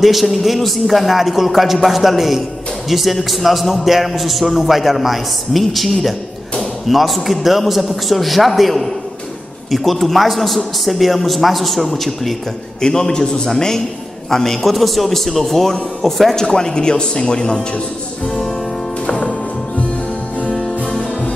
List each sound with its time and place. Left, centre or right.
0.0 s a man's voice: centre
12.8 s a man's voice: centre
16.4 s speech: centre
19.0 s music: left